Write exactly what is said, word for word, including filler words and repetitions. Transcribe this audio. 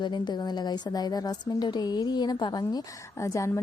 ഇതുവരെയും തീർന്നില്ല ഗൈസ്. അതായത് റസ്മിന്റെ ഒരു ഏരിയനെ പറഞ്ഞ് ജാൻമണി.